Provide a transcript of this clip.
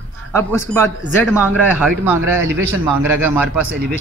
अब उसके बाद Z मांग रहा है, हाइट मांग रहा है, एलिवेशन मांग रहा है। अगर हमारे पास एलिवेशन।